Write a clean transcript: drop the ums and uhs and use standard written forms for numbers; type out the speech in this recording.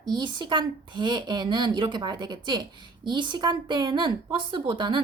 이 시간대에는 이렇게 봐야 되겠지. 이 시간대에는 버스보다는.